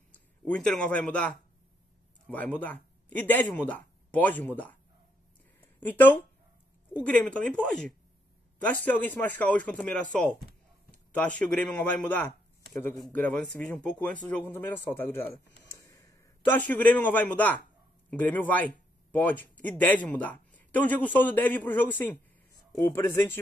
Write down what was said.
O Inter não vai mudar? Vai mudar. E deve mudar. Pode mudar. Então, o Grêmio também pode. Tu acha que se alguém se machucar hoje contra o Mirassol, tu acha que o Grêmio não vai mudar? Que eu tô gravando esse vídeo um pouco antes do jogo contra o Mirassol, tá, gurizada? Tu acha que o Grêmio não vai mudar? O Grêmio vai. Pode. E deve mudar. Então o Diego Souza deve ir pro jogo sim. O presidente